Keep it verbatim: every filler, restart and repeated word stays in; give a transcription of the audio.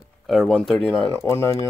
Or one thirty-nine, one ninety-nine.